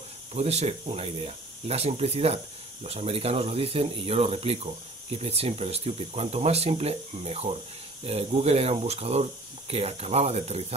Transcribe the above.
Puede ser una idea. La simplicidad. Los americanos lo dicen y yo lo replico. Keep it simple, stupid. Cuanto más simple, mejor. Google era un buscador que acababa de aterrizar.